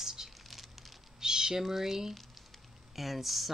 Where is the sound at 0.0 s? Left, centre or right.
Centre.